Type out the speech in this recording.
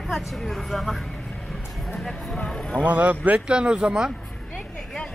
Kaçırıyoruz ama. Aman abi beklen o zaman. Bekle gel.